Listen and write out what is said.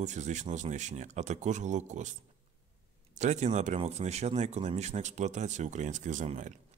Фізичного знищення, а також Голокост. Третій напрямок – це нещадна економічна експлуатація українських земель.